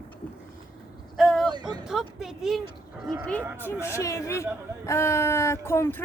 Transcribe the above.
O top dediğim gibi tüm şehri kontrol.